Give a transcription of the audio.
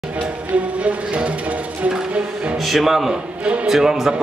Siemano, co mam.